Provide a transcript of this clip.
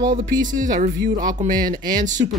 All the pieces. I reviewed Aquaman and Superman.